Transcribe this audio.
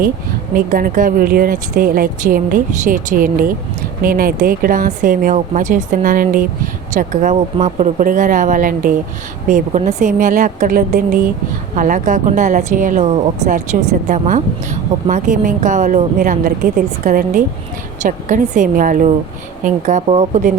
మీకు గనక వీడియో నచ్చితే లైక్ చేయండి, షేర్ చేయండి. నేనైతే ఇక్కడ సేమియా ఉప్మా చేస్తున్నానండి. చక్కగా ఉప్మా పొడి పొడిగా రావాలంటే వేపుకున్న సేమియాలే అక్కర్లేదండి. అలా కాకుండా ఎలా చేయాలో ఒకసారి చూసేద్దామా? ఉప్మాకి ఏమేం కావాలో మీరు అందరికీ తెలుసు కదండి. చక్కని సేమియాలు, ఇంకా పోపు దినుసులు.